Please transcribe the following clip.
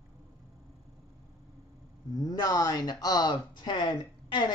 9 of 10